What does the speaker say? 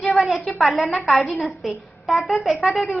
जेवण याची पाल्यांना काळजी नसते. त्यातच एखाद्या दिवशी.